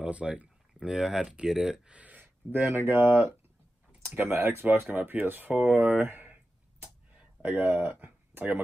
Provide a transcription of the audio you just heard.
I was like, yeah, I had to get it. Then I got my Xbox, got my PS4. I got my